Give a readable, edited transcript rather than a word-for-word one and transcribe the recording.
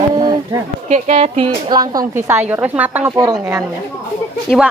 Gek kae langsung disayur wis mateng apa urung ya anu. Iwak.